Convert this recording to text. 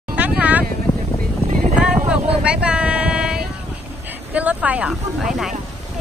ตั้งครับ ตั้งบอกมือ bye bye ขึ้นรถไฟเหรอไปไหน?